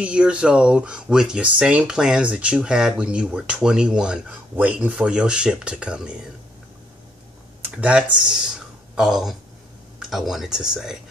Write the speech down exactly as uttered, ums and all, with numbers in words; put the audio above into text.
Years old with your same plans that you had when you were twenty-one, waiting for your ship to come in. That's all I wanted to say.